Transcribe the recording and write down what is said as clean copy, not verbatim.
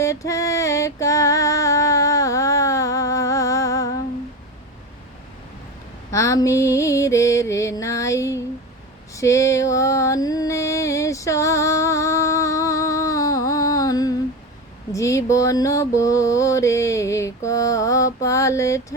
ঠেকা। আমিরের নাই সে অন্বেষণ, জীবন ভরে কপাল।